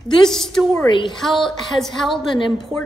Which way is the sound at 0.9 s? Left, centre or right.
Centre.